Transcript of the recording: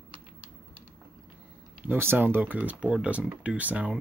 No sound though, because this board doesn't do sound.